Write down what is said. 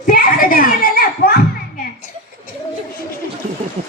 பேச தெரியல, போங்க.